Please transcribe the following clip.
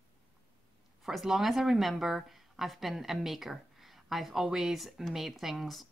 For as long as I remember, I've been a maker. I've always made things.